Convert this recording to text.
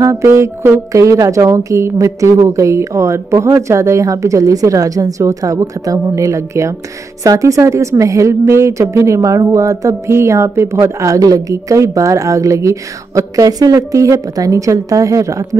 यहाँ पे खूब कई राजाओं की मृत्यु हो गई और बहुत ज़्यादा यहाँ पे जल्दी से राजहंस जो था वो ख़त्म होने लग गया। साथ ही साथ इस महल में जब भी निर्माण हुआ तब भी यहाँ पे बहुत आग लगी, कई बार आग लगी और कैसे लगती है पता नहीं चलता है। रात में।